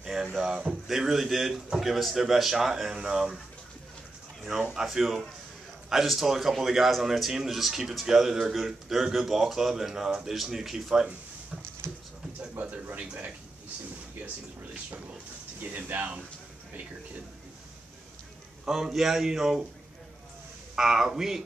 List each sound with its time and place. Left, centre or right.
0.0 s a sound: centre
0.8 s a man's voice: centre
4.4 s a man's voice: centre
11.8 s a sound: right
12.5 s speech: right
15.6 s speech: right
18.7 s speech: centre
20.7 s speech: centre